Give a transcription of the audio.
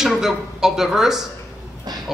Of the verse.